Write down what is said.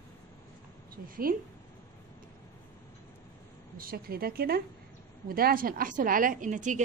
شايفين بالشكل ده كده، وده عشان احصل على النتيجة.